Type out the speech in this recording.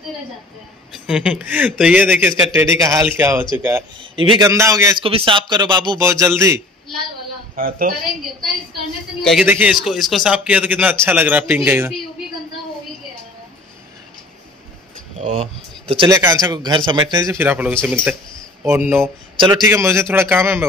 तो ये देखिए इसका टेडी का हाल क्या हो चुका है, ये भी गंदा हो गया, इसको भी साफ करो बाबू बहुत जल्दी। लाल वाला। हाँ तो करेंगे, क्या कि देखिए इसको साफ किया तो कितना अच्छा लग रहा है पिंक एकदम। वो भी गंदा हो ही गया है। ओ तो चलिए आकांक्षा को घर समेटने दीजिए, फिर आप लोगों से मिलते हैं। ओ नो, चलो ठीक है, मुझे थोड़ा काम है, मैं।